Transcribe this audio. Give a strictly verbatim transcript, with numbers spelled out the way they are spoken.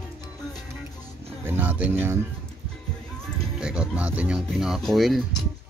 Open natin yan. Check out natin yung pinaka-coil.